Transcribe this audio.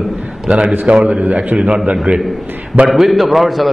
Then I discovered that he's actually not that great. But with the Prophet.